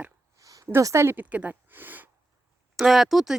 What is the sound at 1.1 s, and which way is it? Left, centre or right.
Speech, right.